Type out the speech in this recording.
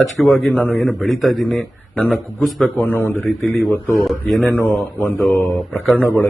ರಾಜಕೀಯವಾಗಿ ನಾನು ಏನು ಬೆಳೀತಾ ಇದ್ದೀನಿ, ನನ್ನ ಕುಗ್ಗಿಸ್ಬೇಕು ಅನ್ನೋ ಒಂದು ರೀತಿಲಿ ಇವತ್ತು ಏನೇನೋ ಒಂದು ಪ್ರಕರಣಗಳು.